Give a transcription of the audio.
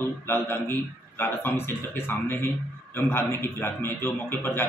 लाल दांगी राधा स्वामी centre के सामने है एवं भागने की फिराक में है, जो मौके पर जाकर।